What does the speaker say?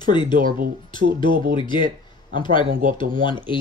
Pretty doable to get. I'm probably gonna go up to 180.